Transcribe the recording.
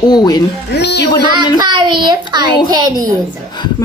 Who win? Me, even though Paris or Teddy's.